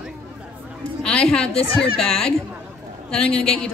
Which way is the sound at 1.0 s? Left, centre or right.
Centre.